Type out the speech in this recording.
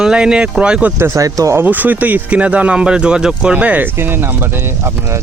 অনলাইনে ক্রয় করতে চাই তো অবশ্যই তো স্ক্রিনে দেওয়া নাম্বারে যোগাযোগ করবে। স্ক্রিনের নাম্বারে আপনারা।